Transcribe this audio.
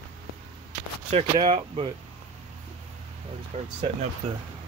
Check it out, but I already started setting up the